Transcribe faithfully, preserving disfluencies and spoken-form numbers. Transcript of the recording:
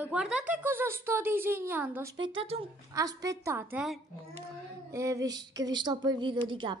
Guardate cosa sto disegnando. Aspettate un... Aspettate, eh. Eh, vi, che vi stoppo il video di Gabri.